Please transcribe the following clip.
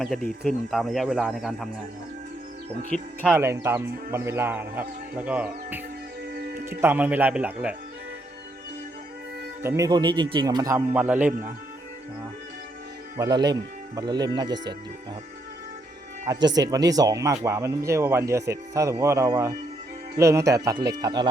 มันจะดีดขึ้นตามระยะเวลาในการทำงานนะครับ ผมคิดค่าแรงตามวันเวลานะครับ แล้วก็ คิดตามวันเวลาเป็นหลักแหละ แต่มีดพวกนี้จริงๆอ่ะมันทำวันละเล่มนะ วันละเล่มวันละเล่มน่าจะเสร็จอยู่นะครับ อาจจะเสร็จวันที่สองมากกว่า มันไม่ใช่ว่าวันเดียวเสร็จ ถ้าสมมติว่าเรามา เริ่มตั้งแต่ตัดเหล็กตัดอะไร